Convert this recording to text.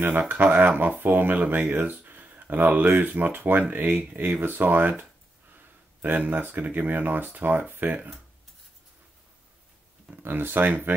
And I cut out my 4 millimeters and I lose my 20 either side, then that's going to give me a nice tight fit. And the same thing.